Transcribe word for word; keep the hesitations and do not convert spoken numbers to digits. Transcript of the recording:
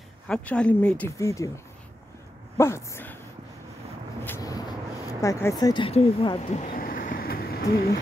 Actually made the video, but like I said, I don't even have the the.